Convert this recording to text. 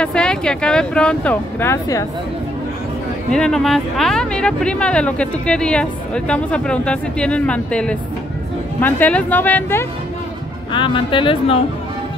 Sé que acabe pronto. Gracias. Mira nomás. Ah, mira, prima, de lo que tú querías. Ahorita vamos a preguntar si tienen manteles. ¿Manteles no vende? Ah, manteles no.